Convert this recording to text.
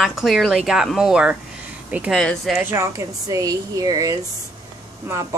I clearly got more because, as y'all can see, here is my